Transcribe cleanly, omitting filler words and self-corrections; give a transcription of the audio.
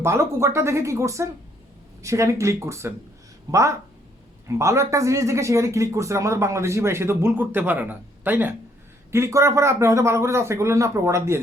ভালো কুকারটা দেখে কি করছেন, সেখানে ক্লিক করছেন, বা ভালো একটা জিনিস দেখে সেখানে ক্লিক করছেন। আমাদের বাংলাদেশি ভাই সে তো ভুল করতে পারে না, তাই না? ক্লিক করার পরে আপনি হয়তো ভালো করে যাচাই করলেন না, আপনি অর্ডার দিয়ে।